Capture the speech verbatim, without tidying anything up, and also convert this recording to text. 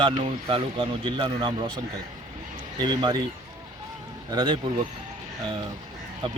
નું, તાલુકાનું, જિલ્લાનું નામ રોશન કરે એવી મારી હૃદયપૂર્વક અ,.